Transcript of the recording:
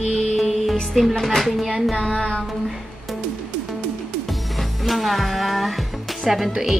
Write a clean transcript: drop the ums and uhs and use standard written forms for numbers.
I-steam lang natin yan ng mga 7 to 8.